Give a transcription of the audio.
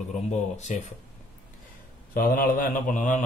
ரொம்ப safe. So அதனால தான் என்ன பண்ணேன்னா,